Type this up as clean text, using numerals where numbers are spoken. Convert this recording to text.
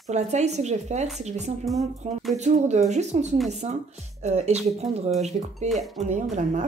Pour la taille, ce que je vais faire, c'est que je vais simplement prendre le tour de juste en dessous de mes seins et je vais couper en ayant de la marge.